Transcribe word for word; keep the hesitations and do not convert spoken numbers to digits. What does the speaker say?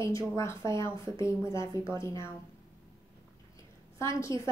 Angel Raphael for being with everybody now. Thank you for